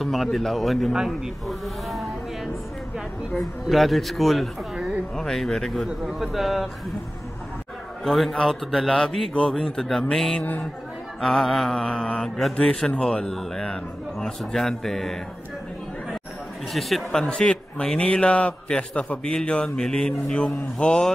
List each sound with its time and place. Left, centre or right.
0.0 s speech: centre
0.9 s speech: centre
1.5 s vehicle: centre
3.3 s speech: centre
4.7 s a sound: centre
5.1 s a man's voice: centre
8.0 s a man's voice: centre
10.4 s speech: left
11.1 s a man's voice: centre
16.7 s speech: centre
17.2 s a man's voice: centre